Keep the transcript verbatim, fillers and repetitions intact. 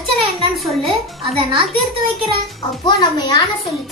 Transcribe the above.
பிரச்சனை என்னன்னு சொல்லு, அதை நான் தீர்த்து வைக்கிறேன். அப்போ நம்ம யானை சொல்லுச்சு.